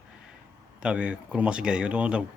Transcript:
Tabii kuruması gerekiyordu. Onu da